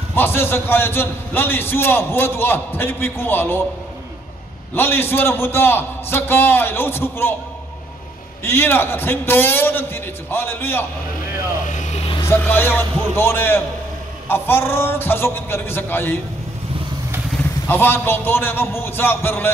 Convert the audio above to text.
Mahse Zakaia chuan Lal Isua hmuh a duh a, theipui kungah a lawn. Lal Isuan a hmu ta, Zakai, lo chhuk rawh. I inah ka thleng dawn an ti nih chu. Hallelujah. Zakaia an phur dawn em? A far thla zawkin ka ring Zakaia hi. A van lawm dawn em? A hmuh chak ber leh.